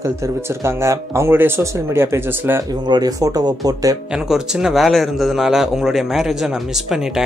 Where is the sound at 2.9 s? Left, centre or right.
Right.